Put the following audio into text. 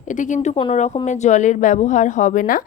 এতে কিন্তু কোনো রকমের জলের ব্যবহার হবে না।